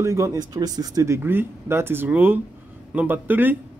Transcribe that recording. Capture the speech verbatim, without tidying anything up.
Polygon is three sixty degree. That is rule number three.